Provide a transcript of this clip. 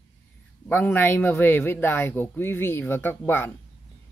Băng này mà về với đài của quý vị và các bạn.